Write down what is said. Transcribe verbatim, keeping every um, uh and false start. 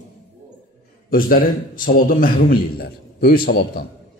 Özlərini savabdan məhrum eləyirlər, böyük savabdan.